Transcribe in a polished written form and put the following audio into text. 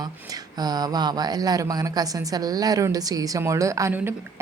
വാവ എല്ലാവരും അങ്ങനെ കസിൻസ് എല്ലാവരും ഉണ്ട് സ്റ്റേജ് മുകളിൽ. അനുവിന്റെ.